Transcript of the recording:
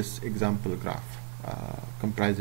Example graph comprising.